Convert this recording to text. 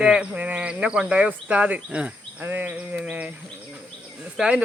പിന്നെ എന്നെ കൊണ്ടുപോയ ഉസ്താദ്, അത് പിന്നെ ഉസ്താദിന്റെ.